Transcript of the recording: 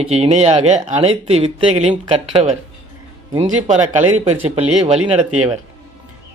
இணையாக அனைத்து வித்தைகளையும் கற்றவர். இஞ்சிப்பாரா களரி பயிற்சி பள்ளியை வழிநடத்தியவர்.